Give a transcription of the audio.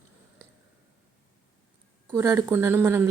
కూరాడి కుండను మనం.